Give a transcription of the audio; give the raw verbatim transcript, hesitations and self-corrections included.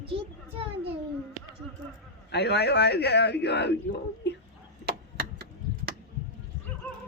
આવ્યો આવ્યો આવ્યો આવ્યો આવ્યો.